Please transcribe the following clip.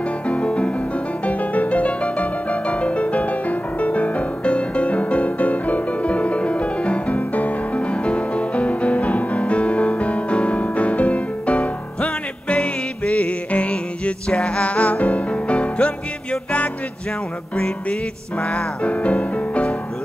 Honey, baby, angel child, come give your Dr. John a great big smile.